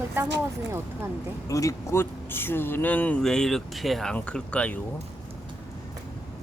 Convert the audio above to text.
따먹었으니 어떡하는데? 우리 고추는 왜 이렇게 안 클까요?